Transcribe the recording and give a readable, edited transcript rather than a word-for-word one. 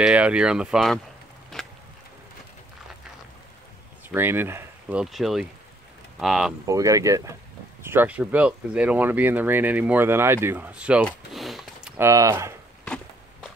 Day out here on the farm. It's raining, a little chilly, but we got to get structure built because they don't want to be in the rain any more than I do. So,